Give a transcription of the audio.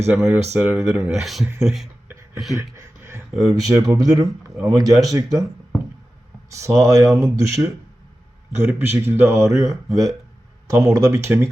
Teyzeme gösterebilirim yani. Öyle bir şey yapabilirim ama gerçekten sağ ayağımın dışı garip bir şekilde ağrıyor ve tam orada bir kemik.